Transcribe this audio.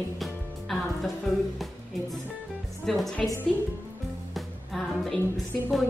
The food, it's still tasty. The simple.